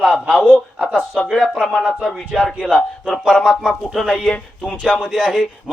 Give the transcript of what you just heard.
भावो. आता सगळ्या प्रमाणाचा विचार केला तर परमात्मा कुठं नाहीये? तुमच्यामध्ये आहे.